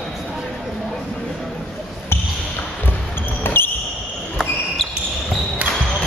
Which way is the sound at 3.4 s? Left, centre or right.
Left.